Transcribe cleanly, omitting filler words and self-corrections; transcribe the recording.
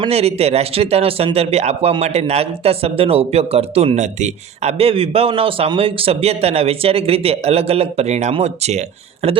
સામાન્ય રીતે રાષ્ટ્રીયતાનો સંદર્ભ આપવા માટે નાગરિકતા શબ્દનો ઉપયોગ કરતું નથી. આ બે વિભાવનાઓ સામૂહિક સભ્યતાના વૈચારિક રીતે અલગ અલગ પરિમાણો છે. અને.